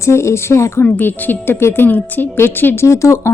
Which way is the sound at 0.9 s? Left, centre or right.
Left.